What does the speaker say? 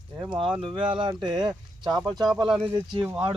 ఏమా నువ్వే అలా అంటే చేపలు చేపలు అని తెచ్చి వాడు.